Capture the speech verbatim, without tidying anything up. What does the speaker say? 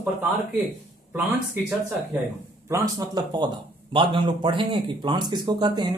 प्रकार के प्लांट्स की चर्चा किया इन्होंने। प्लांट्स मतलब पौधा, बाद में हम लोग पढ़ेंगे कि प्लांट्स किसको कहते हैं।